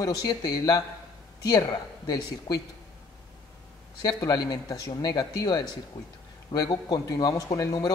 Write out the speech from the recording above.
7 es la tierra del circuito, ¿cierto? La alimentación negativa del circuito. Luego continuamos con el número